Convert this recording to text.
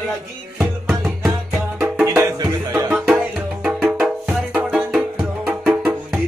Lagi. Ini cerveza ya.